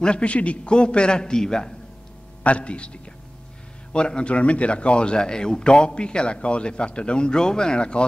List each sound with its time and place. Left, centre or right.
0.0 s speech: left
2.4 s speech: left